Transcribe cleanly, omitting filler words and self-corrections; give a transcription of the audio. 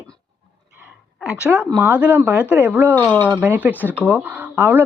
ஆக்சுவலாக மாதுளம் பழத்தில் எவ்வளோ பெனிஃபிட்ஸ் இருக்கோ அவ்வளோ.